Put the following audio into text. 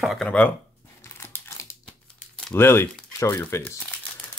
Talking about. Lily, show your face.